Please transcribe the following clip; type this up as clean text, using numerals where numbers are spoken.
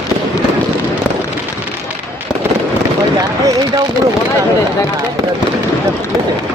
এইটাও পুরো।